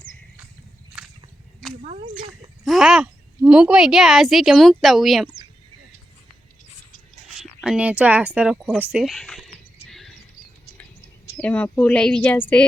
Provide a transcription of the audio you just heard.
હા, મૂકવાઈ ગયા આજે કે મૂકતા હું એમ. અને જો આ સરખો છે, એમાં ફૂલ આવી જશે.